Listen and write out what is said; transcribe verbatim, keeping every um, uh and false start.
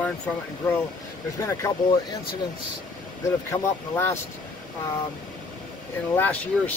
Learn from it and grow. There's been a couple of incidents that have come up in the last um, in the last year or